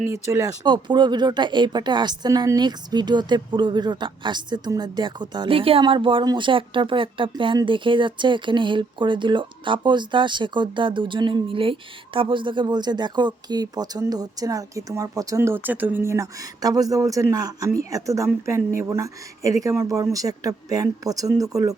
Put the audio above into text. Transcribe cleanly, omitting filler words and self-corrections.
নিয়ে চলে আসলো। ও পুরো ভিডিওটা এই পাটে আসছে না, নেক্সট ভিডিওতে পুরো ভিডিওটা আসছে, তোমরা দেখো তাহলে। এদিকে আমার বড় মশাই একটার পর একটা প্যান দেখেই যাচ্ছে, এখানে হেল্প করে দিল তাপস দা, শেখর দা দুজনে মিলেই। তাপস দাকে বলছে দেখো কি পছন্দ হচ্ছে না, কি তোমার পছন্দ হচ্ছে তুমি নিয়ে নাও। তাপস দা বলছে না, আমি এত দামি প্যান্ট নেবো না। এদিকে আমার বড়মশাই একটা প্যান্ট পছন্দ করলো।